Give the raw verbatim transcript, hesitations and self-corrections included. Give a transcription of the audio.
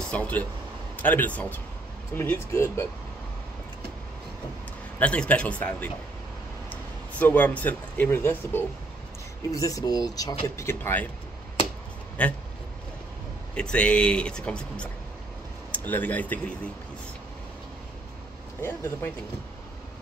Salt to it. Add a bit of salt. I mean, it's good, but nothing special, sadly. So, um, it's an irresistible, irresistible chocolate pecan pie. Eh? It's a, it's a comme ci comme ça. I love you guys. Take it easy. Peace. Yeah, disappointing.